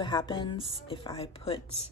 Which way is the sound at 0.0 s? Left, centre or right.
Centre.